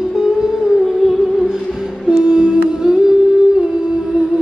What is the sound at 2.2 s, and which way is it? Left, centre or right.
Music, right.